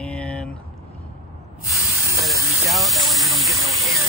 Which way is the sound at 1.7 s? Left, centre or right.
Centre.